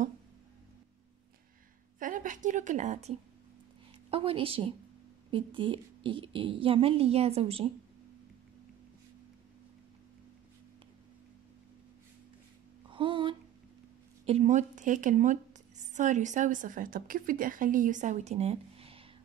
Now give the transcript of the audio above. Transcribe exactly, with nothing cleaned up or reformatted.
فأنا بحكي له كالآتي: أول إشي بدي يعمل لي إياه زوجي، هون ال mod، هيك ال mod صار يساوي صفر. طب كيف بدي أخليه يساوي اثنين؟